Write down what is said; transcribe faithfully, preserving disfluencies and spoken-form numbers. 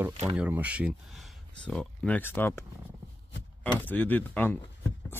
On your machine. So next up, after you did un